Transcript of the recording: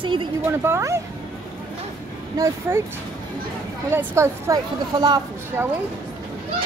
See that you want to buy? No fruit? Well, let's go straight for the falafel, shall we?